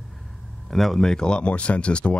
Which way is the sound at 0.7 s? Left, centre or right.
Centre.